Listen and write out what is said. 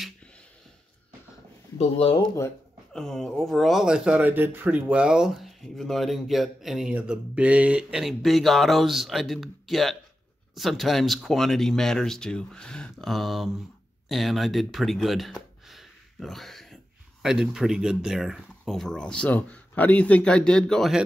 Below, but overall, I thought I did pretty well, even though I didn't get any of the big autos. I did get, sometimes quantity matters too, and I did pretty good. I did pretty good there overall. So how do you think I did? Go ahead.